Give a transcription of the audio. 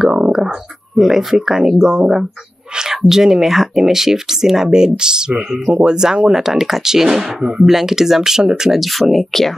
Gonga life ikanigonga juu nimeshift, sina bed. Nguo zangu natandika chini, blanketi za mtoto ndo tunajifunikia.